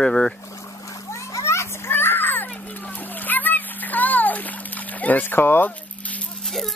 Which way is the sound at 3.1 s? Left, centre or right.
Left.